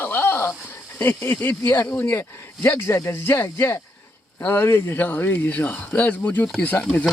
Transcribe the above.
O. Pierōnie, gdzie grzebiesz, gdzie, gdzie? O, widzisz, o, widzisz, o. To jest młodziutki samiec.